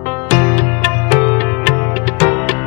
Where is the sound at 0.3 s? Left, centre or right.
Left.